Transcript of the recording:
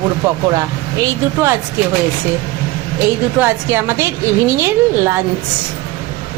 পকোড়া, এই দুটো আজকে হয়েছে। এই দুটো আজকে আমাদের ইভিনিংয়ের লাঞ্চ।